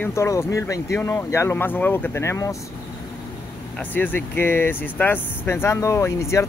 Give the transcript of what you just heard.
Un Toro 2021, ya lo más nuevo que tenemos. Así es de que si estás pensando iniciar